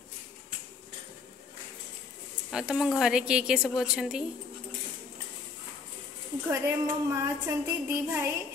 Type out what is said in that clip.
ଆଉ ତମ ଘରେ କିଏ କିଏ ସବୁ ଅଛନ୍ତି? ଘରେ ମୋ ମା ଅଛନ୍ତି, ଦି ଭାଇ।